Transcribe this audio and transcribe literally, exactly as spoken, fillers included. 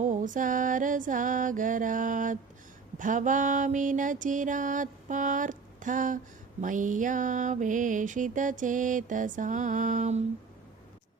సంసారసాగరాత్ భవామి న చిరాత్ పార్థ మయ్యావేశితచేతసాం.